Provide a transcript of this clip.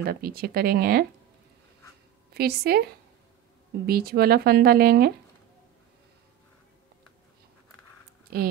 फंदा पीछे करेंगे, फिर से बीच वाला फंदा लेंगे।